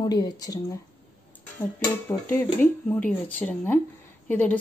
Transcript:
மூடி வச்சுருங்க. ஒரு பிளேட் போட்டு இப்படி மூடி வச்சுருங்க. இதோட.